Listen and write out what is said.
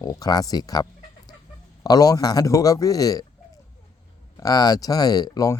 โอ้คลาสสิกครับ เอาลองหาดูครับพี่ ใช่ลอง